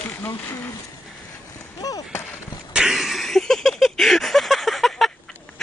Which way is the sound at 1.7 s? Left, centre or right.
Left.